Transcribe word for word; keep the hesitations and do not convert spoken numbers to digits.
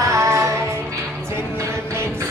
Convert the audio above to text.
Ten minutes.